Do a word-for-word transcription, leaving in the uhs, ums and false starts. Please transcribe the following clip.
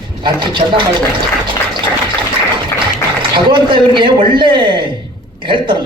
ಅಷ್ಟು ಚೆನ್ನಾಗಿ ಮಾಡಿದ್ದಾರೆ. ಭಗವಂತ ಇವ್ರಿಗೆ ಒಳ್ಳೆ ಹೇಳ್ತಾರಲ್ಲ.